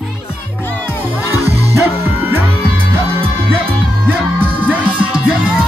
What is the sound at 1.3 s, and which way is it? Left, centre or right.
Music, right.